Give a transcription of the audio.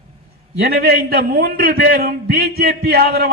எனவே இந்த 3 பேரும் பிஜேபி ஆதரவு.